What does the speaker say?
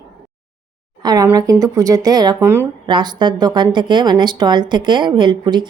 আর আমরা কিন্তু পুজোতে এরকম রাস্তার দোকান থেকে, মানে স্টল থেকে ভেলপুরি।